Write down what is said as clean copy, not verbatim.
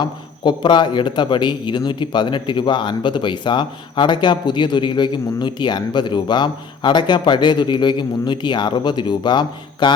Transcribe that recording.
കൊപ്ര എടുത്തപടി 218 രൂപ 50 പൈസ. അടയ്ക്ക പുതിയതൊരു കിലോയ്ക്ക് 350 രൂപ. അടയ്ക്ക പഴയതൊരു കിലോയ്ക്ക് 360 രൂപ.